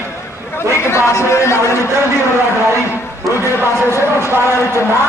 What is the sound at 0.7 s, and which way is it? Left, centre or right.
A man's voice, left.